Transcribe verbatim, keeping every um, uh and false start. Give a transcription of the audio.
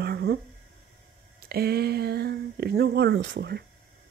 Our room. And there's no water on the floor.